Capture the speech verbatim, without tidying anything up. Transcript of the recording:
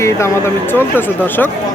দামাদামি চলতেছে দর্শক।